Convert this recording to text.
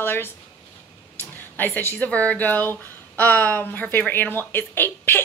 I said she's a Virgo. Her favorite animal is a pit.